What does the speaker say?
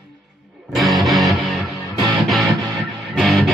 (no speech)